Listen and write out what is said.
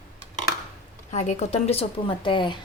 ಹಾಗೆ ಕೊತ್ತಂಬರಿ ಸೊಪ್ಪು ಮತ್ತು.